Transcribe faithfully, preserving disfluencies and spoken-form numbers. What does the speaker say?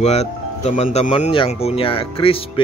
Buat teman-teman yang punya Kriss.